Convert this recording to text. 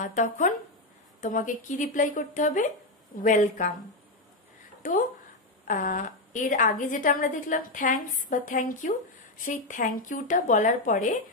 তখন তোমাকে কি রিপ্লাই করতে হবে? Welcome. তো এর আগে যেটা আমরা দেখলাম thanks বা thank you, সেই thank Yuta বলার পরে।